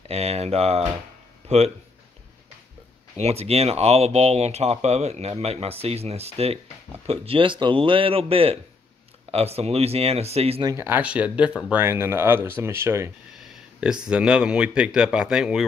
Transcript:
And put, once again, olive oil on top of it, and that make my seasoning stick. I put just a little bit of some Louisiana seasoning, actually a different brand than the others. Let me show you. This is another one we picked up. I think we